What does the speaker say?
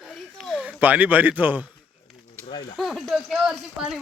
पाणी भरितो. डोक्यावरती पाणी.